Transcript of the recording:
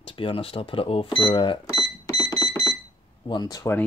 To be honest, I'll put it all through at 120.